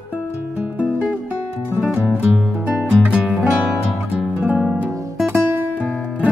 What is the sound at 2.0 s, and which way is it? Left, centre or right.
Music, right.